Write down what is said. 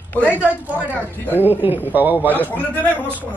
এই তো পকেটে আছে। বাবা বাজার। চকলেট দেবে আমার।